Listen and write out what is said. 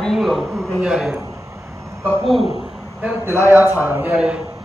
Ring lo tute hianin ka pu heng ti laia chhan ang hianin.